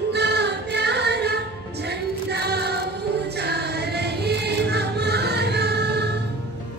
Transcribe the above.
प्यारा झंडा ऊंचा रहे हमारा।